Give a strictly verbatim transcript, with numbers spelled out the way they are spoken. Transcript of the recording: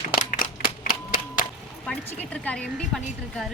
படிச்சுக்கிட்டு இருக்காரு, எம்டி பண்ணிட்டு இருக்காரு.